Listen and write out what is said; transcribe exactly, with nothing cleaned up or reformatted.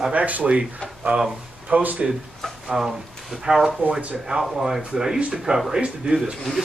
I've actually um, posted um, the PowerPoints and outlines that I used to cover. I used to do this, but we just